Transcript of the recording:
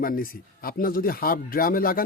নিছি। আপনার যদি হাফ ড্রামে লাগান।